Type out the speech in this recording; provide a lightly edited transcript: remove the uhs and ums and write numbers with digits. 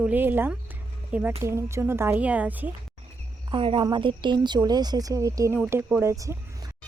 চলে এলাম, এবার ট্রেনের জন্য দাঁড়িয়ে আছি। আর আমাদের ট্রেন চলে এসেছে, ওই ট্রেনে উঠে পড়েছি।